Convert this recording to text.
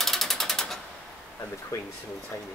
and the Queen simultaneously.